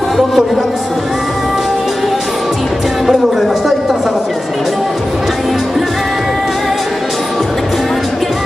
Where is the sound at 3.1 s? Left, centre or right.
Centre.